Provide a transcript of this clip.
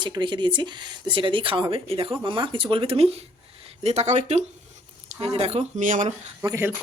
একটু রেখে দিয়েছি, তো সেটা দিয়েই খাওয়া হবে। এই দেখো মামা, কিছু বলবে তুমি? দিয়ে তাকাও একটু। এই যে দেখো মেয়ে আমাকে হেল্প।